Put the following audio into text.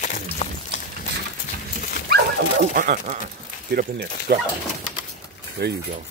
Ooh, Get up in there. Go. There you go.